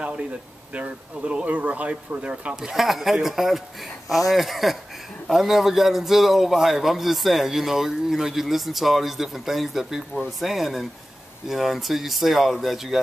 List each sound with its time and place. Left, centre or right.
0.7 s speech: right
2.5 s a man's voice: centre